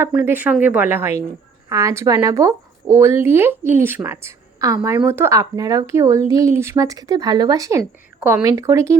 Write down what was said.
আপনাদের সঙ্গে বলা হয়নি। আজ বানাবো ওল দিয়ে ইলিশ মাছ। আমার মতো আপনারাও কি ওল দিয়ে ইলিশ মাছ খেতে ভালোবাসেন? কমেন্ট করে কিন্তু।